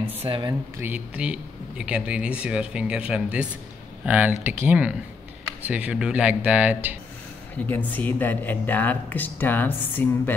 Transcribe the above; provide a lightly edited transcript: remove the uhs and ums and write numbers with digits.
7 3 3. You can release your finger from this Alt key. So if you do like that, you can see that a dark star symbol.